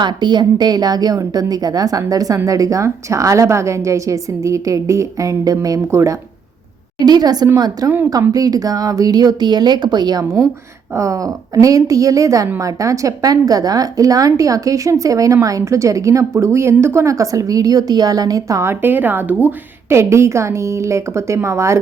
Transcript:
Party అంటే ఇలాగే ఉంటుంది కదా, సందడి సందడిగా చాలా బాగా ఎంజాయ్ చేసింది టెడ్డీ అండ్ మేము కూడా. టెడ్డీ డ్రెస్సును మాత్రం కంప్లీట్గా వీడియో తీయలేకపోయాము. నేను తీయలేదన్నమాట. చెప్పాను కదా, ఇలాంటి అకేషన్స్ ఏవైనా మా ఇంట్లో జరిగినప్పుడు ఎందుకో నాకు అసలు వీడియో తీయాలనే థాటే రాదు. టెడ్డీ కానీ లేకపోతే మా వారు.